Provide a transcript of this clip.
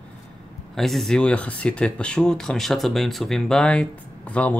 ה-EasyZ הוא יחסית פשוט, חמישה צבעים צובעים בית, כבר.